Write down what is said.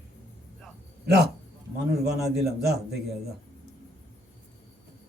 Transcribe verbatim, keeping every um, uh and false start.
যা, মানুষ বানা দিলাম, যা দেখে যা।